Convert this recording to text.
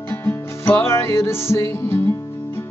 For you to see.